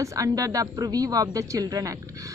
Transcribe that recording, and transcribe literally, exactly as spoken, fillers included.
Under the purview of the Children Act.